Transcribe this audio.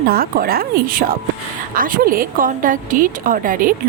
না করা এইসব। আসলে কন্ডাক্ট did অর্ডারের।